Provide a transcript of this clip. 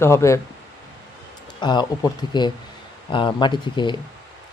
হবে উপর থেকে, মাটি থেকে।